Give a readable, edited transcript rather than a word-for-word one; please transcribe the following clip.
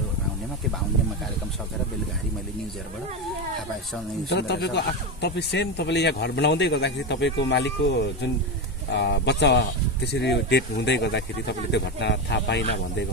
भाउनेमा त्यो भाउनेमा कार्यक्रम सकेर बेलुकाखेरि मैले न्युजहरूबाट थाहा पाएँ। तर तपाईँ सेम तपाईँले यहाँ घर बनाउँदै गर्दाखेरि तपाईँको मालिकको जुन बच्चा त्यसरी डेथ हुँदै गर्दाखेरि तपाईँले त्यो घटना थाहा पाइन भन्दै।